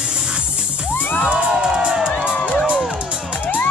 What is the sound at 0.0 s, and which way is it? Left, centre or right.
Music, right.